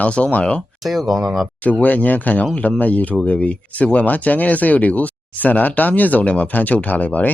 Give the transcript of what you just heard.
နောက်ဆုံးမှာတော့စက်ရုပ်ခေါင်းဆောင်ကစစ်ပွဲအညံ့ခံကြောင်းလက်မှတ်ရေးထိုးခဲ့ပြီးစစ်ပွဲမှာကျန်ခဲ့တဲ့စက်ရုပ်တွေကိုစန်တာတားမြစ်ဇုံထဲမှာဖမ်းချုပ်ထားလိုက်ပါတယ်။